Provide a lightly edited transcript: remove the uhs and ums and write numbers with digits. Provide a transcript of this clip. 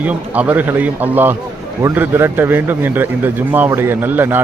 அவர்களையும் அல்லாஹ் ஒன்று திரட்ட வேண்டும் என்ற இந்த ஜும்மாவுடைய நல்ல நாள்.